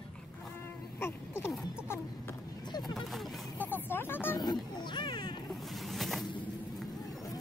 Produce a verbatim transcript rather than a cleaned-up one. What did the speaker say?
Oh, chicken. Chicken. Chicken. This is yours, I guess? Yeah.